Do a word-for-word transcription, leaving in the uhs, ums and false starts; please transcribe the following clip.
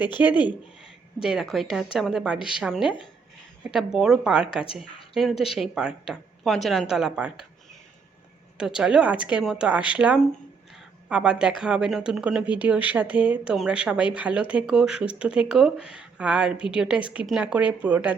দেখিয়ে দিই যে দেখো, এটা হচ্ছে আমাদের বাড়ির সামনে একটা বড় পার্ক আছে, সেটাই হচ্ছে সেই পার্কটা, পঞ্চাননতলা পার্ক। তো চলো আজকের মতো আসলাম, আবার দেখা হবে নতুন কোনো ভিডিওর সাথে। তোমরা সবাই ভালো থেকো, সুস্থ থেকো, আর ভিডিওটা স্কিপ না করে পুরোটা।